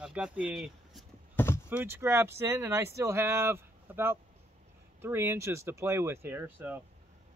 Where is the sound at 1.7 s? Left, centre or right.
Centre.